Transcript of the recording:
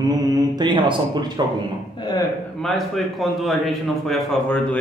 Não tem relação política alguma. É, mas foi quando a gente não foi a favor do